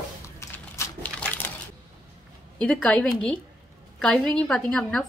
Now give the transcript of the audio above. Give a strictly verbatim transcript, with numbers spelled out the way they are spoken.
இது கைவங்கி. கைவங்கி பார்த்தீங்க அப்படின்னா.